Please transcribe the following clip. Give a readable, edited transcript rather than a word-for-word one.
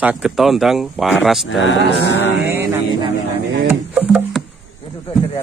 Saged ndang waras dan Amin. Amin. Amin.